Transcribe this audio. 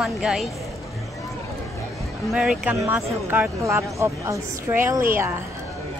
Guys. American Muscle Car Club of Australia.